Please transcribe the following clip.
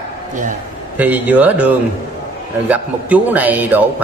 Dạ. Thì giữa đường gặp một chú này độ.